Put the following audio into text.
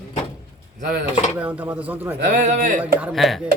যাবে যাবে। আমাদের যন্ত্রণা। যাবে, যাবে। হ্যাঁ।